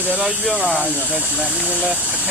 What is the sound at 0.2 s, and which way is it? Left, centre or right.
Speech, centre.